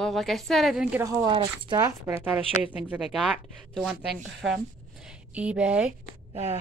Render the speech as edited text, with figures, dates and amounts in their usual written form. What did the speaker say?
Well, like I said, I didn't get a whole lot of stuff, but I thought I'd show you things that I got. The one thing from eBay, the